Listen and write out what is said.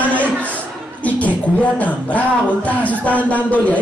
Ahí. Y qué cuida tan brava, eso estaban dándole ahí.